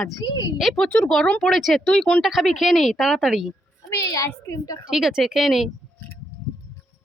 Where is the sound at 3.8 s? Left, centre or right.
Left.